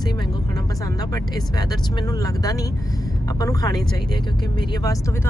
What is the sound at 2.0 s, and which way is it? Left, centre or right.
Speech, centre.